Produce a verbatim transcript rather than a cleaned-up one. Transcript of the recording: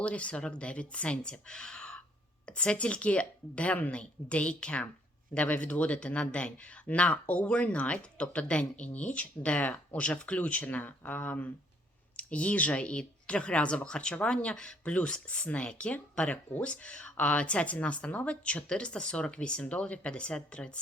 Доларів сорок дев'ять центів. Це тільки денний day camp, де ви відводите на день. На overnight, тобто день і ніч, де вже включена ем, їжа і трьохразове харчування, плюс снеки, перекус. А ця ціна становить чотириста сорок вісім доларів п'ятдесят три.